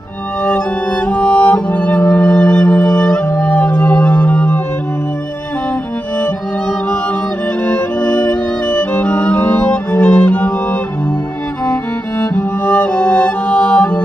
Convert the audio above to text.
(no speech)